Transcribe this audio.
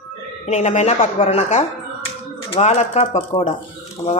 இன்றைக்கி நம்ம என்ன பார்க்க போகிறோம்னாக்கா வாழைக்காய் பக்கோடா. நம்ம.